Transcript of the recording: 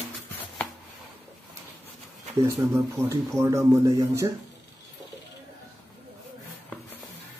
Page number 44 da monna yangche.